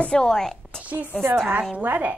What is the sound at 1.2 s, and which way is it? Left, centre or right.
Speech, right.